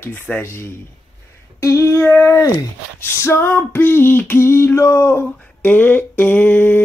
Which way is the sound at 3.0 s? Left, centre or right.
Left.